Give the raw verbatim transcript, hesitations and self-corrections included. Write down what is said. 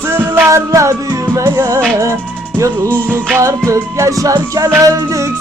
Sırlarla büyümeye. Yorulduk artık, yaşarken öldük.